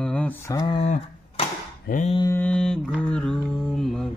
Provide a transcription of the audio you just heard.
सा हे गुरु।